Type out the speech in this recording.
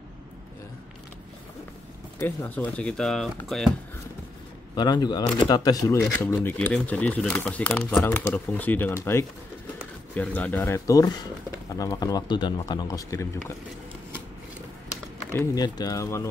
Ya. Oke, langsung aja kita buka ya. Barang juga akan kita tes dulu ya sebelum dikirim. Jadi sudah dipastikan barang berfungsi dengan baik, biar nggak ada retur karena makan waktu dan makan ongkos kirim juga. Oke, ini ada manual.